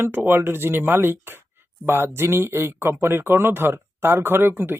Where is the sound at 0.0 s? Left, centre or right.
Right.